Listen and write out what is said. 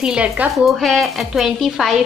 Concealer का, वो है 25।